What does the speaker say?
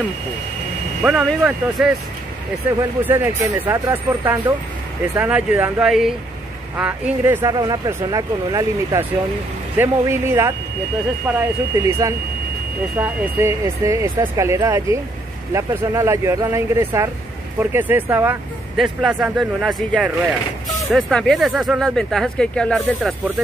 Bueno, amigos, entonces este fue el bus en el que me estaba transportando. Están ayudando ahí a ingresar a una persona con una limitación de movilidad, y entonces para eso utilizan esta escalera de allí. La persona la ayudaron a ingresar porque se estaba desplazando en una silla de ruedas. Entonces también esas son las ventajas que hay que hablar del transporte.